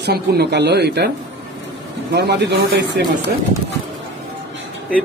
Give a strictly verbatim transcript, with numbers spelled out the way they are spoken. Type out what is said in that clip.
সম্পূর্ণ কালো। এটা নর্মাদি দোনোটাই সেম আছে। এই।